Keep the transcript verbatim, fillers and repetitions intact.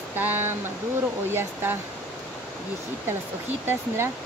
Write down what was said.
Está maduro o ya está viejita las hojitas, mira.